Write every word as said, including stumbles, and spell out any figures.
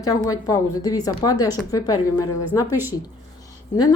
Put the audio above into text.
Затягувати паузи. Дивіться, падає, щоб ви перві мирились. Напишіть. Не.